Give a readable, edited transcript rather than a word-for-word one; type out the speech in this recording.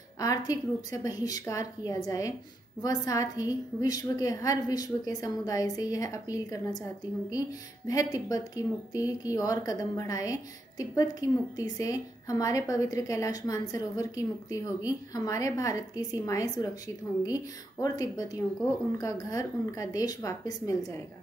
आर्थिक रूप से बहिष्कार किया जाए। व साथ ही विश्व के समुदाय से यह अपील करना चाहती हूँ कि वह तिब्बत की मुक्ति की ओर कदम बढ़ाए। तिब्बत की मुक्ति से हमारे पवित्र कैलाश मानसरोवर की मुक्ति होगी, हमारे भारत की सीमाएं सुरक्षित होंगी और तिब्बतियों को उनका घर, उनका देश वापस मिल जाएगा।